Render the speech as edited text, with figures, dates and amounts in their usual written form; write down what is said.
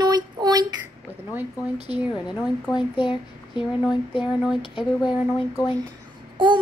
Oink, oink. With an oink oink here and an oink oink there, here an oink, there an oink, everywhere an oink oink. Old